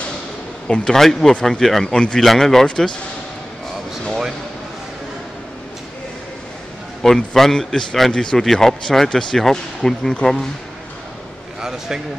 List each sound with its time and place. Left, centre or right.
0.7 s a man's voice: centre
2.6 s a man's voice: centre
7.0 s a man's voice: centre